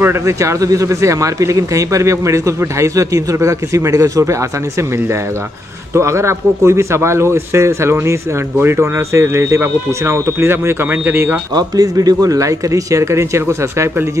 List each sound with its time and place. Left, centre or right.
0.2 s speech: right
10.9 s speech: right
11.7 s speech: right